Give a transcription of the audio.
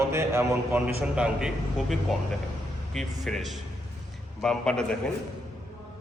এমন কন্ডিশন টাঙ্কি খুবই কম। দেখেন কি ফ্রেশ, বাম্পারটা দেখেন।